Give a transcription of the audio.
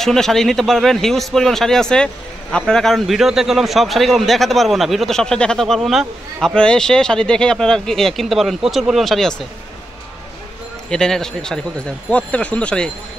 শুনে শাড়ি নিতে পারবেন, হিউজ পরিমাণ শাড়ি আছে। আপনারা কারণ ভিডিওতে করলাম সব শাড়ি করলাম দেখাতে পারবো না, ভিডিওতে সব শাড়ি দেখাতে পারবো না, আপনারা এসে শাড়ি দেখে আপনারা কিনতে পারবেন, প্রচুর পরিমাণ শাড়ি আছে। এটা শাড়ি খুলতেছে, দেখেন প্রত্যেকটা সুন্দর শাড়ি।